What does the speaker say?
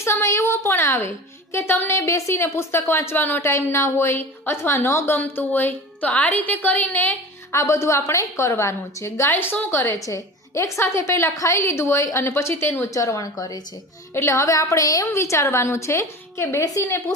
સમય એવો પણ આવે કે તમને બેસીને પુસ્તક વાંચવાનો ટાઈમ ના હોય અથવા ન ગમતું હોય, તો આ રીતે કરીને આ બધું આપણે કરવાનું છે. ગાય શું કરે છે? એક સાથે પહેલાં ખાઈ લીધું હોય અને પછી તેનું ચરવણ કરે છે. એટલે હવે આપણે એમ વિચારવાનું છે કે બેસીને.